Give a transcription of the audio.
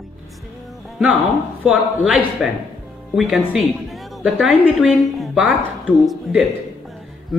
Now for lifespan, we can see the time between birth to death.